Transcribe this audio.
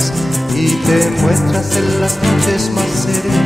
y te muestras en las noches más serenas.